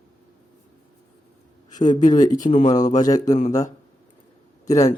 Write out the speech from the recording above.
Şöyle 1 ve 2 numaralı bacaklarını da direnç.